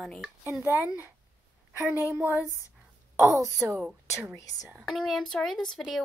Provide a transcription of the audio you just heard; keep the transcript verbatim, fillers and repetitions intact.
And then her name was also Teresa. Anyway, I'm sorry this video